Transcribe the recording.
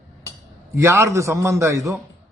ಯಾರ್ದು ಸಂಬಂಧ ಇದು?